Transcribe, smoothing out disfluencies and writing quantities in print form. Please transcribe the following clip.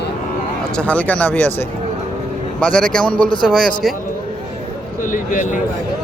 আচ্ছা, হালকা নাভি আছে। বাজারে কেমন বলতেছে ভাই আজকে? 40-42।